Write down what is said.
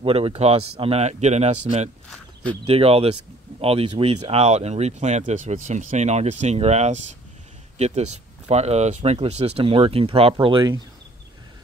What it would cost. I'm gonna get an estimate to dig all these weeds out and replant this with some St. Augustine grass, get this sprinkler system working properly.